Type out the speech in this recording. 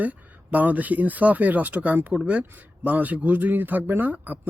বাংলাদেশে ইনসাফের রাষ্ট্র কায়েম করবে, বাংলাদেশে ঘুষ দুর্নীতি থাকবে না। আপনার।